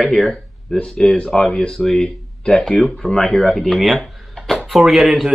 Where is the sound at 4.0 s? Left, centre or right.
Centre.